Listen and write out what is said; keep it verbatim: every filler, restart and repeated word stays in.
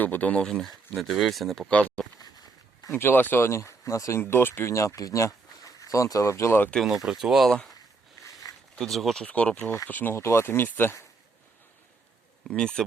Бо давно вже не, не дивився, не показував. Бджола сьогодні, у нас сьогодні дощ півдня, півдня сонце, але бджола активно працювала. Тут же хочу скоро почну готувати місце. Місце.